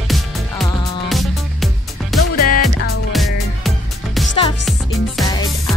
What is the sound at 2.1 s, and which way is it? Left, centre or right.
Music, centre.